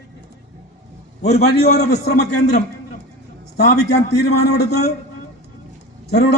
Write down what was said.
ഒരു വഴിയോര വിശ്രമ കേന്ദ്രം സ്ഥാപിക്കാൻ തീരുമാനമെടുത്ത് ചെറുകിട.